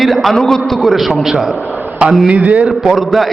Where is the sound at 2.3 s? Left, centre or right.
Right.